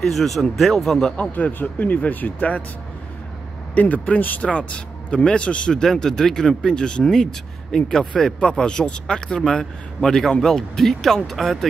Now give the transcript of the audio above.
Is dus een deel van de Antwerpse Universiteit in de Prinsstraat. De meeste studenten drinken hun pintjes niet in café Papa Zots achter mij, maar die gaan wel die kant uit.